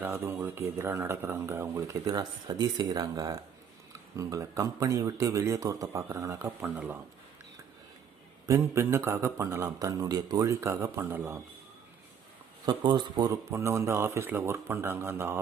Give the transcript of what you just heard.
யாராவது உங்களுக்கு எதிராக நடக்கிறாங்க, உங்களுக்கு எதிராக சதி செய்கிறாங்க, உங்களை கம்பெனியை விட்டு வெளியே தோர்த்த பார்க்குறாங்கனாக்கா பண்ணலாம். பெண் பெண்ணுக்காக பண்ணலாம், தன்னுடைய தோழிக்காக பண்ணலாம். சப்போஸ் ஒரு பொண்ணை வந்து ஆஃபீஸில் ஒர்க் பண்ணுறாங்க, அந்த